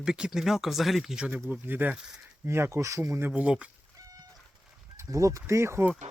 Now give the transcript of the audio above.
Якби кіт не м'явкав, взагалі б нічого не було б ніде, ніякого шуму не було б. Було б тихо.